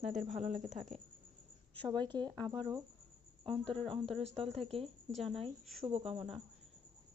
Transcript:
আপনাদের ভালো লেগে থাকে। সবাইকে আবারও অন্তরের অন্তরস্থল থেকে জানাই শুভকামনা।